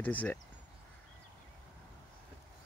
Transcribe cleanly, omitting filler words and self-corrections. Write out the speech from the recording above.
Is it?